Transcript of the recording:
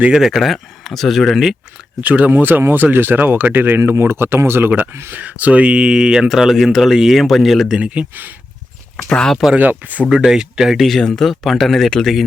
దిగదు ఎక్కడ. సో చూడండి, మూసలు చూసారా, 1 2 3 కొత్త మూసలు కూడా. సో ఈ యంత్రాలు గింత్రాలు ఏం పని చేయలేదు దీనికి. ప్రాపర్గా ఫుడ్ డైటీషియన్తో పంట అనేది ఎట్లా తెగింది.